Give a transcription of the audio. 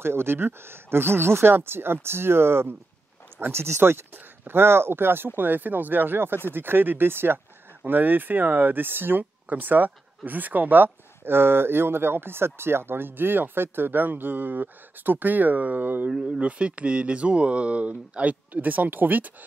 au début. Donc je vous fais un petit historique. La première opération qu'on avait fait dans ce verger, en fait, c'était créer des baissières. On avait fait des sillons comme ça, jusqu'en bas, et on avait rempli ça de pierres. Dans l'idée, en fait, de stopper le fait que les eaux descendent trop vite.